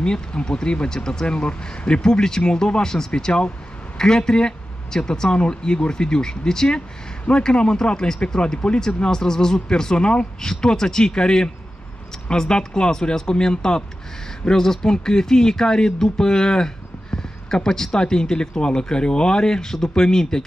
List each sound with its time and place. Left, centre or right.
0.0 s speech: left
1.2 s speech: left
9.1 s speech: left